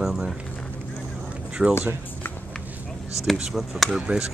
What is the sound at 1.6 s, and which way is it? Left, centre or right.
Speech, centre.